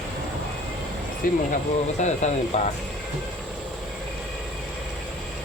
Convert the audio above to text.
ซิมมันครับว่าใส่ใส่น้ำปลา